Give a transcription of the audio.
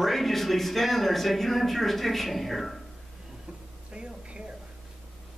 Courageously stand there and say, you don't have jurisdiction here. They don't care.